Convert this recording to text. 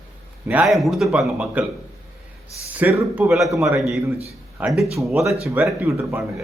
நியாயம் கொடுத்துருப்பாங்க மக்கள். செருப்பு விளக்குமாறு அங்கே இருந்துச்சு, அடிச்சு உதச்சி விரட்டி விட்டுருப்பானுங்க.